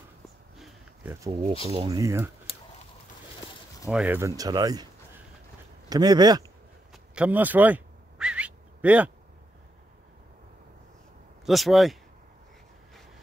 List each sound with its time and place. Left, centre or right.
0.6 s a sound: centre
1.7 s speech: centre
3.9 s speech: centre
5.9 s speech: centre
6.9 s a sound: centre
11.4 s speech: centre